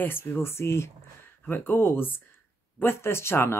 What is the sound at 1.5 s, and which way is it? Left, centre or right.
Speech, left.